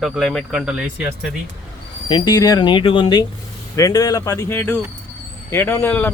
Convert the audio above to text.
Climate control AC వస్తుంది. Interior నీట్గా ఉంది. 2017 ఏడో నెలల.